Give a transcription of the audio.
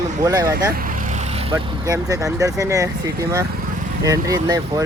બોલાવ્યા હતા, બટ કેમ છે કે અંદર છે ને સિટીમાં એન્ટ્રી જ નહીં, ફોર.